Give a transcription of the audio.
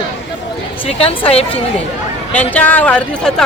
श्रीकांत साहेब शिंदे यांच्या वाढदिवसाचं.